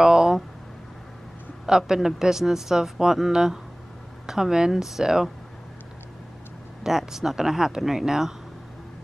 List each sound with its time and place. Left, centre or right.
0.0 s a sound: centre
1.7 s speech: centre
6.8 s speech: centre